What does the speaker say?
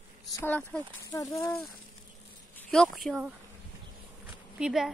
Salatalıkları yok ya. Biber.